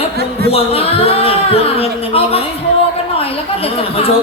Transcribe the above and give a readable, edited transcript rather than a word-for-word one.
พวงพวงอ่ะพวงอ่ะพวงเงินนะมี เอามา ไหม โชว์กันหน่อยแล้วก็เดี๋ยวจะ มาโชว์